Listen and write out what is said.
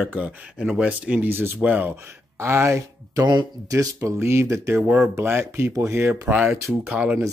And the West Indies as well. I don't disbelieve that there were black people here prior to colonization.